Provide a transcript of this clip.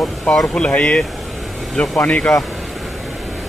बहुत पावरफुल है ये जो पानी का।